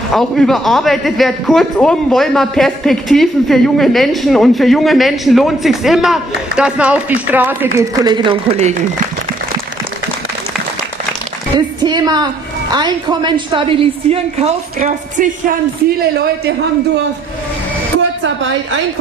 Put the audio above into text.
Auch überarbeitet wird. Kurzum wollen wir Perspektiven für junge Menschen und für junge Menschen lohnt sich's immer, dass man auf die Straße geht, Kolleginnen und Kollegen. Das Thema Einkommen stabilisieren, Kaufkraft sichern. Viele Leute haben durch Kurzarbeit